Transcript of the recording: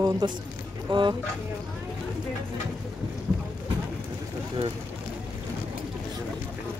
Достор.